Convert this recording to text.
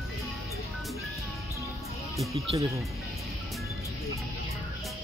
ये पीछे देखो।